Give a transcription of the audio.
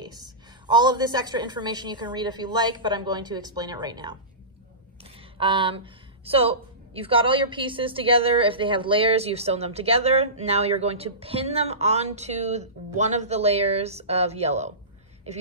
All of this extra information you can read if you like, but I'm going to explain it right now. So you've got all your pieces together. If they have layers, you've sewn them together. Now you're going to pin them onto one of the layers of yellow. If you